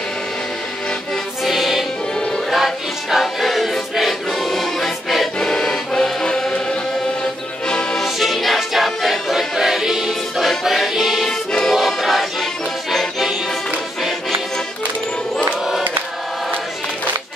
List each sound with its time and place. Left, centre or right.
1.4 s music: centre
5.4 s music: centre
8.0 s music: centre
11.2 s music: centre
11.7 s music: centre